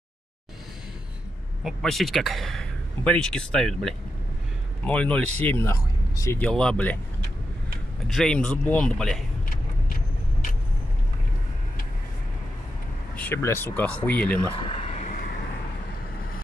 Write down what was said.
Ну, почти как брички ставят, блядь. 007, нахуй. Все дела, блядь. Джеймс Бонд, блядь. Вообще, бля, сука, охуели, нахуй.